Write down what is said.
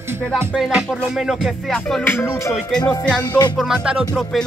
Si te da pena, por lo menos que sea solo un luto y que no sean dos por matar otro pelo.